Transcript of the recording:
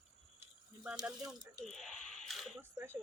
आणि बांधायला देऊन टाकले. मस्त असे.